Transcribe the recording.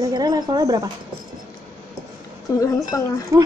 Kira-kira levelnya berapa? 9,5.